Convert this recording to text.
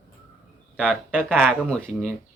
ഷർട്ടൊക്കെ ആകെ മുഷിഞ്ഞ്.